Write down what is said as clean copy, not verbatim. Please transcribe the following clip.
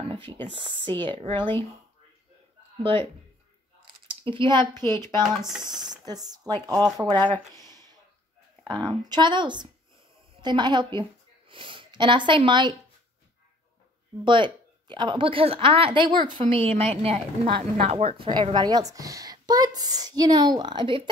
Don't know if you can see it really, but if you have pH balance that's like off or whatever, try those. They might help you. And I say might, but because they work for me, it might not work for everybody else. But, you know, if